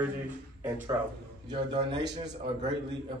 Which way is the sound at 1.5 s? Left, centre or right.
Right.